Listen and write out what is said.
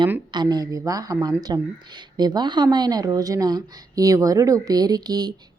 అనే వివాహ మంత్రం వివాహమైన రోజున ఈ వరుడు పేరుకి.